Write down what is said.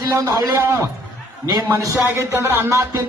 ಜಿಲ್ಲೆ ಒಂದು ಹಳ್ಳಿ ಅವ. ನೀ ಮನುಷ್ಯ ಆಗಿದ್ದೆ ಅಂದ್ರೆ ಅನ್ನ ತಿಂತ.